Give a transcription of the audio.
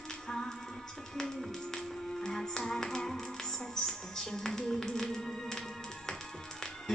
Hard to please. Perhaps I have such special needs.